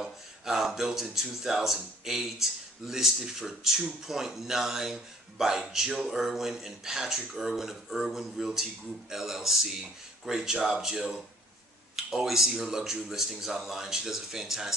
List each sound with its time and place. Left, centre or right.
0.0 s speech: centre